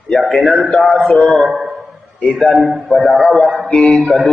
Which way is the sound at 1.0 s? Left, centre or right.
Centre.